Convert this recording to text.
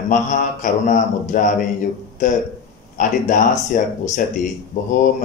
මහා කරුණා මුද්‍රාවෙන් යුක්ත අඩි 16ක් උසැති බොහෝම.